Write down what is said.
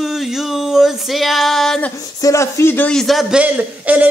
You, Océane. C'est la fille de Isabelle. Elle est